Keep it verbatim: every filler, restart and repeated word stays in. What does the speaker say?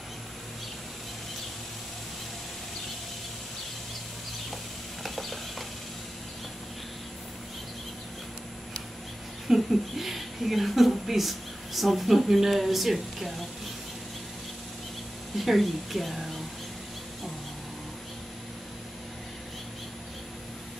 You got a little piece of something on your nose. Here you go. There you go. Aw.